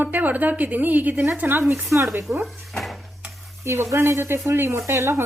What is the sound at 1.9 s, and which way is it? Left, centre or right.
Speech, right.